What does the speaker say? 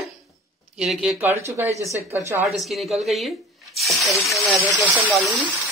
ये देखिए कड़ चुका है, जैसे करचाहट इसकी निकल गई है। अब इसमें मैं अदरक लहसुन डालूंगी।